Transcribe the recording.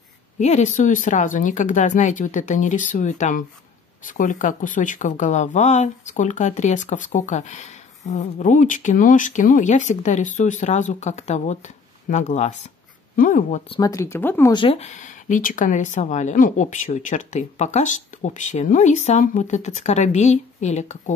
Я рисую сразу, никогда, знаете, вот это не рисую там, сколько кусочков голова, сколько отрезков, сколько ручки, ножки. Ну, я всегда рисую сразу как-то вот на глаз. Ну и вот, смотрите, вот мы уже личико нарисовали. Ну, общую черты, пока что общие. Ну и сам вот этот скарабей или какого.